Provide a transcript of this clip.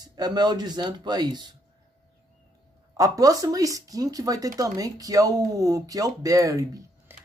É melhor dizendo para isso. A próxima skin que vai ter também, que é o Berby.